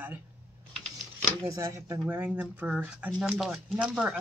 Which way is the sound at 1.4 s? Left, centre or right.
Right.